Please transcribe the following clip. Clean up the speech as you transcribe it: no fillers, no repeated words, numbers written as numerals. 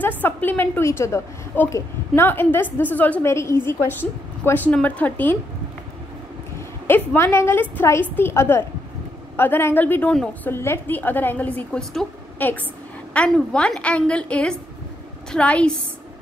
Are supplement to each other. Okay, now in this, this is also very easy question. Question number 13. If one angle is thrice the other, other angle we don't know, so let the other angle is equals to x, and one angle is thrice.